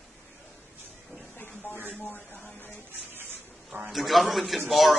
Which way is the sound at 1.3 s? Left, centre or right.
Left.